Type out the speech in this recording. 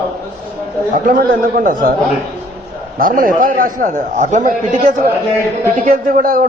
అక్లమెంట్ ఎందుకు ఉండదు sir? Normal FIR రాసిన అక్లమెంట్ పిటి కేసు కూడా.